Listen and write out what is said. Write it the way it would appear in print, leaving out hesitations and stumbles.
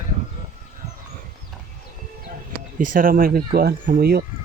Isa ra may nagkuan, namuyo.